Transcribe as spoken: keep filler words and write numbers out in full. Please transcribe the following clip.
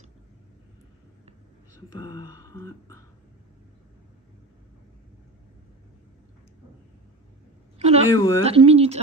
Ils sont pas... Voilà. Et ouais. Ah, une minute.